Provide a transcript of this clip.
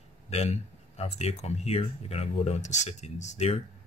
Then after you come here, you're gonna go down to settings there.